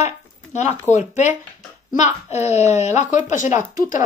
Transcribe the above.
Non ha colpe, ma la colpa ce l'ha tutta la